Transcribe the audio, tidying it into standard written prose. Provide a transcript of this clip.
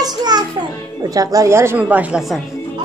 Başlasın. Uçaklar yarış mı başlasın?